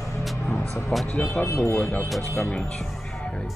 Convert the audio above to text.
Essa parte já tá boa já praticamente. Aí.